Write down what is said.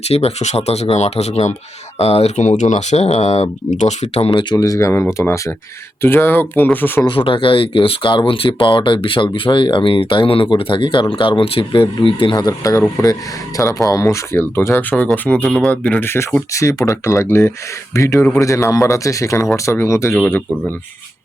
ছিপ 127 গ্রাম, 28 গ্রাম এরকম ওজন আসে। 10 ফিটটা মনে হয় 40 গ্রামের মতন আসে। তো যাই হোক, 1500-1600 টাকায় কার্বন চিপ পাওয়াটাই বিশাল বিষয়, আমি তাই মনে করে থাকি, কারণ কার্বন চিপের 2-3 হাজার টাকার উপরে ছাড়া পাওয়া মুশকিল। তো যাই হোক, সবাইকে অসংখ্য ধন্যবাদ। ভিডিওটি শেষ করছি। প্রোডাক্টটা লাগলে ভিডিওর উপরে যে নাম্বার আছে সেখানে হোয়াটসঅ্যাপের মধ্যে যোগাযোগ করবেন।